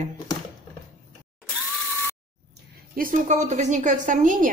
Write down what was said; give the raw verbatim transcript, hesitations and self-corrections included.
Если у кого-то возникают сомнения,